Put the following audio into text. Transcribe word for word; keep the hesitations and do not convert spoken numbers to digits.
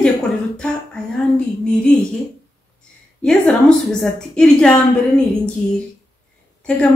Itegeko riruta ayandi ni irihe? Yezu aramusubiza ati: "Irya mbere ni iri ngiri: Tega.